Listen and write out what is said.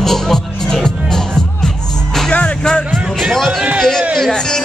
You got it, Kurt. The party.